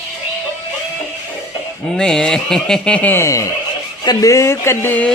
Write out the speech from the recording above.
นี่ กระดือกระดื